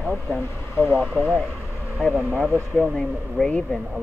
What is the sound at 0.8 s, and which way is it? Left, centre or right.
Speech, left.